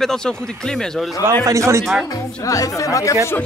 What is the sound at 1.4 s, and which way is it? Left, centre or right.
Speech, right.